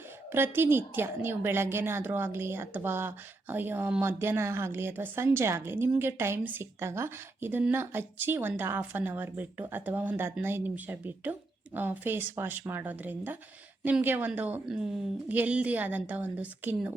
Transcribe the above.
ಪ್ರತಿನಿತ್ಯ ನೀವು ಬೆಳಗ್ಗೆನಾದರೂ ಆಗಲಿ ಅಥವಾ ಮಧ್ಯಾಹ್ನ ಆಗಲಿ ಅಥವಾ ಸಂಜೆ ಆಗಲಿ, ನಿಮಗೆ ಟೈಮ್ ಸಿಕ್ಕಿದಾಗ ಇದನ್ನು ಹಚ್ಚಿ ಒಂದು half an hour ಬಿಟ್ಟು ಅಥವಾ ಒಂದು 15 ನಿಮಿಷ ಬಿಟ್ಟು ಫೇಸ್ ವಾಶ್ ಮಾಡೋದ್ರಿಂದ ನಿಮಗೆ ಒಂದು ಹೆಲ್ದಿ ಆದಂಥ ಒಂದು ಸ್ಕಿನ್.